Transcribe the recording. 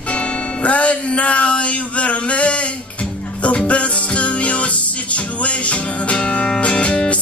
Right now you better make the best of your situation.